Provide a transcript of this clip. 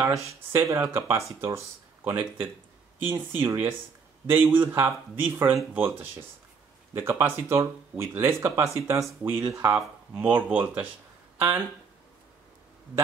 Charge several capacitors connected in series, they will have different voltages. The capacitor with less capacitance will have more voltage, and